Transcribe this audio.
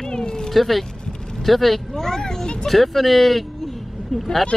Tiffy, Tiffy, Tiffany.